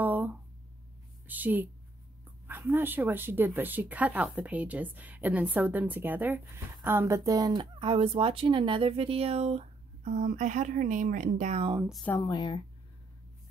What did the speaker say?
I'm not sure what she did, but she cut out the pages and then sewed them together. But then I was watching another video. I had her name written down somewhere.